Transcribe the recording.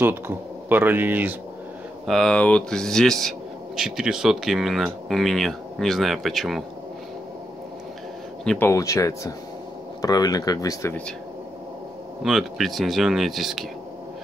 Сотку параллелизм. А вот здесь 4 сотки именно у меня. Не знаю почему. Не получается правильно как выставить. Но это претензионные тиски.